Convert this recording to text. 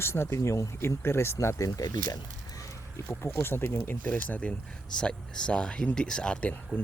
Natin yung interest natin, kaibigan. Ipopokus natin yung interest natin sa hindi sa atin.